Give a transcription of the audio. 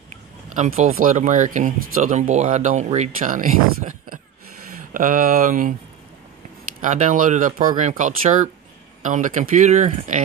I'm full-fledged American Southern boy. I don't read Chinese. I downloaded a program called Chirp on the computer,